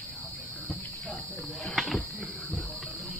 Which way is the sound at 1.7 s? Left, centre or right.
Centre.